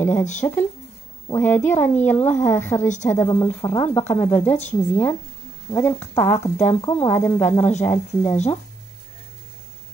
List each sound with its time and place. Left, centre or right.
0.2 s speech: left
1.3 s speech: centre